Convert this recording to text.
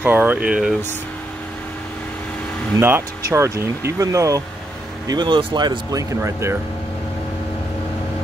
Car is not charging, even though this light is blinking right there.